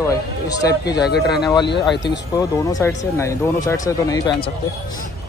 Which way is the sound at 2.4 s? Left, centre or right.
Centre.